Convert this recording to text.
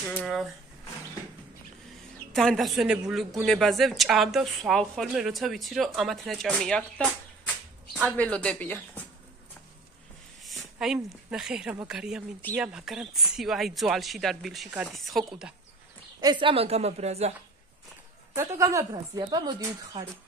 ძალიან დასვენებულ გუნებაზე ვჭამ და ვსვავ ხოლმე, როცა ვიცი რომ ამათ ნაჭამი აქვთ და არ მელოდებიან. აი ნახე რა მაგარია მინდია, მაგრამ ცივა, აი ძვალში და რბილში გადის ხო კუდა. ეს ამან გამაბრაზა. რატო გამაბრაზე აბა მოდი უთხარი.